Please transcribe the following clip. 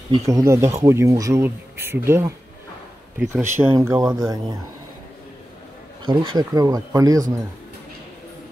И когда доходим уже вот сюда, прекращаем голодание. Хорошая кровать, полезная.